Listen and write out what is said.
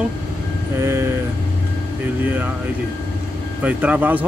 Ele vai travar as